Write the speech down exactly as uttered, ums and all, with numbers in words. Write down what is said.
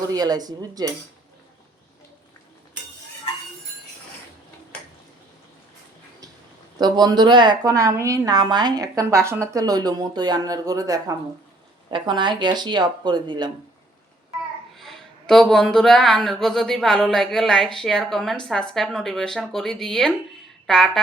করিয়ে লাইছি, বুঝছেন? তো বন্ধুরা, এখন আমি নামাই একখান বাসনেতে লইলমু, তো আন্নার করে দেখামু। এখন আমি গ্যাসই অফ করে দিলাম। তো বন্ধুরা, আন্নার যদি ভালো লাগে like, share, comment, subscribe, notification করে দিয়েন। টাটা।